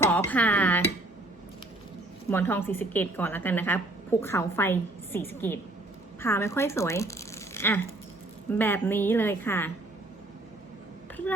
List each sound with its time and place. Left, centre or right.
0.1 s speech: centre
2.3 s a woman's voice: centre